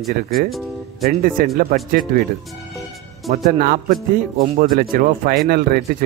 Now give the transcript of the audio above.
இருக்குது. 2 சென்டில் பட்ஜெட் வீடு. மொத்தம் 49 லட்ச ரூபா ஃபைனல் ரேட்டு.